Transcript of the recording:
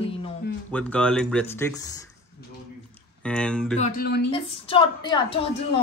With garlic breadsticks and tortelloni. It's tortelloni.